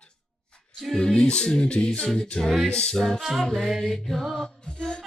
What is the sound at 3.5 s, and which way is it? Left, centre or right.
A capella, centre.